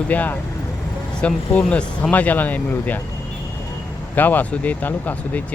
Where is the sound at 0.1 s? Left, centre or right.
Left.